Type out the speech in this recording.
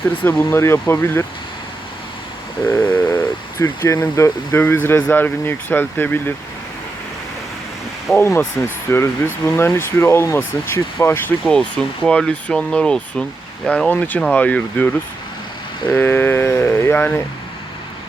Getirirse bunları yapabilir. Türkiye'nin döviz rezervini yükseltebilir. Olmasın istiyoruz biz. Bunların hiçbiri olmasın. Çift başlık olsun, koalisyonlar olsun. Yani onun için hayır diyoruz. Yani.